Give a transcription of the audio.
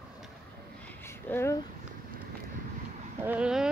Şöyle.